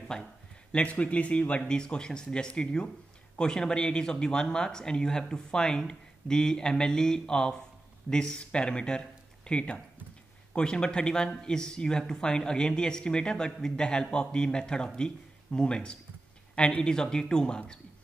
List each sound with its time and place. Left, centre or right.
0.1 s speech: centre
1.7 s speech: centre